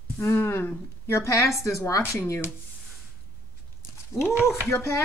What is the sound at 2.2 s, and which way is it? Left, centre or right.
Speech, left.